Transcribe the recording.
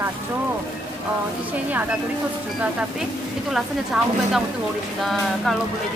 Nacho. Di sini ada Doritos juga, tapi itu rasanya jauh beda untuk original. Kalau beli.